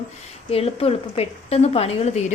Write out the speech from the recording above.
എളുപ്പം എളുപ്പം പെട്ടെന്ന് പണികൾ തീരും.